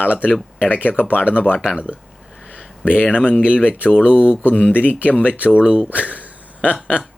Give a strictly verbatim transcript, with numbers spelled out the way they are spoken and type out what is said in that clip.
താളത്തിലും ഇടയ്ക്കൊക്കെ പാടുന്ന പാട്ടാണിത്. വേണമെങ്കിൽ വെച്ചോളൂ കുന്തിരിക്കം വെച്ചോളൂ.